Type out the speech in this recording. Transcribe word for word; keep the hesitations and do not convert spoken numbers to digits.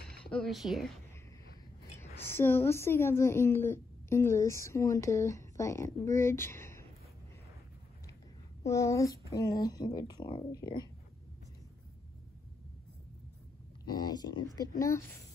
Over here. So let's take out the Engl- English want to fight at the bridge. Well, let's bring the bridge more over here. I think that's good enough.